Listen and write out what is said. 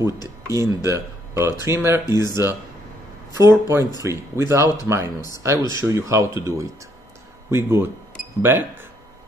Put in the trimmer is 4.3 without minus. I will show you how to do it. We go back.